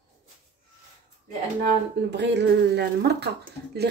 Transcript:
لأن نبغي المرقه اللي.